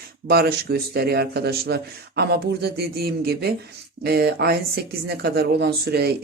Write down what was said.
Barış gösteriyor arkadaşlar. Ama burada dediğim gibi ayın 8'ine kadar olan süre.